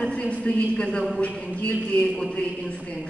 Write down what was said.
За цим стоїть, казав Пушкін, тільки отей інстинкт.